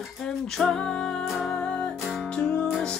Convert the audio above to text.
And try to